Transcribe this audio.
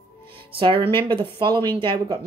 So remember, the following day we've got